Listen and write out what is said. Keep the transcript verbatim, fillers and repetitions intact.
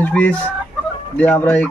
Piece দিয়ে আমরা।